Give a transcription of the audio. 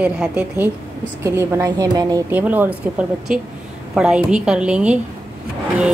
रहते थे, इसके लिए बनाई है मैंने ये टेबल और इसके ऊपर बच्चे पढ़ाई भी कर लेंगे। ये।